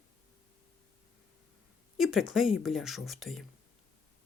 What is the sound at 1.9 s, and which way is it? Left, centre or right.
Speech, centre.